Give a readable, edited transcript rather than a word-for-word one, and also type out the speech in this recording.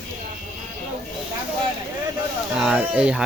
আর এই।